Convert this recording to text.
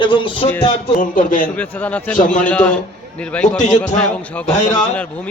এবং শ্রদ্ধা গ্রহণ করবেন শুভেচ্ছা জানাচ্ছেন সম্মানিত নির্বাহী মুক্তিযোদ্ধা কর্মকর্তা এবং সহকারী ভাইরা। কমিশনার ভূমি।